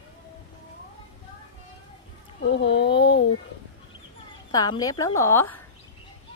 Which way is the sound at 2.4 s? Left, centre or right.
Left.